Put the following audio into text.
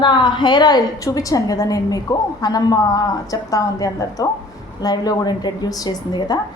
నా hair oil చూపించాను కదా నేను మీకు, హనమ్మ చెప్తా ఉంది అందరితో, లైవ్లో కూడా ఇంట్రడ్యూస్ చేసింది కదా.